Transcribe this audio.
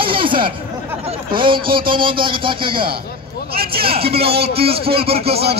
Haydaysan. O'ng qo'l tomondagi takaga 2 million 600 pul bir ko'sam.